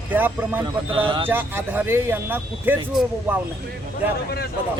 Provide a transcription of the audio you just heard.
त्या प्रमाणपत्राच्या आधारे यांना कुठेच वाव नाही त्या पदावर.